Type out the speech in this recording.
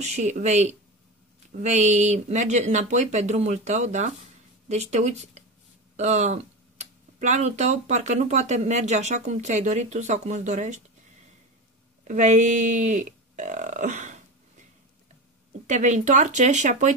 Și vei merge înapoi pe drumul tău, da? Deci te uiți, planul tău parcă nu poate merge așa cum ți-ai dorit tu sau cum îți dorești. Te vei întoarce și apoi.